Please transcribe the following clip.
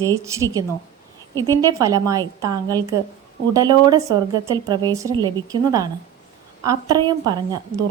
ജയിച്ചിരിക്കുന്നു. ഇതിന്റെ ഫലമായി താങ്കൾക്ക് ഉടലോടെ സ്വർഗത്തിൽ പ്രവേശനം ലഭിക്കുന്നതാണ്. അത്രയും പറഞ്ഞ.